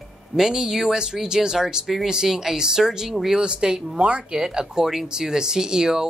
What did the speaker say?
Many U.S. regions are experiencing a surging real estate market, according to the CEO